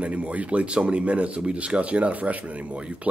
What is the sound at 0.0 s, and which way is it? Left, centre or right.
Speech, right.